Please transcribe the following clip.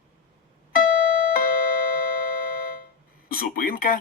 Зупинка.